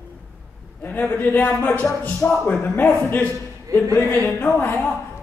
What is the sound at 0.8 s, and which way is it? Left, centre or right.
A man's voice, left.